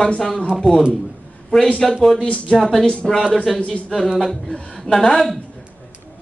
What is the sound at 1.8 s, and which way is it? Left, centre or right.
A man's voice, centre.